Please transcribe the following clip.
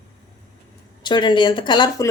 చూడండి ఎంత కలర్ఫుల్.